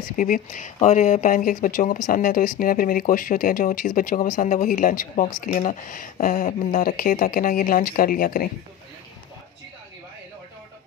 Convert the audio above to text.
Recipe भी। और pancakes बच्चों को पसंद है, तो इसलिए ना फिर मेरी कोशिश होती है जो चीज़ बच्चों को पसंद है वही लंच बॉक्स के लिए ना बंदा रखे, ताकि ना ये लंच कर लिया करें।